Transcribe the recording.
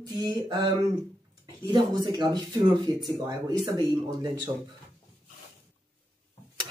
Die Lederhose, glaube ich, 45 Euro, ist aber eben im Online-Shop.